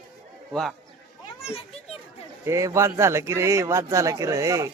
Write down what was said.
वा, ए बाद झालं की रे, बाद झालं की रे.